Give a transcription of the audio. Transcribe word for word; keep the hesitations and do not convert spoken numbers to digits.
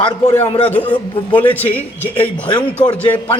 তারপরে আমরা বলেছি যে এই ভয়ঙ্কর যে।